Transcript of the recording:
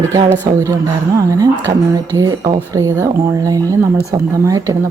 പഠിക്കാനുള്ള സൗകര്യം ഉണ്ടായിരുന്നു. അങ്ങനെ കമ്മ്യൂണിറ്റി ഓഫർ ചെയ്ത് ഓൺലൈനിൽ നമ്മൾ സ്വന്തമായിട്ടിരുന്ന്.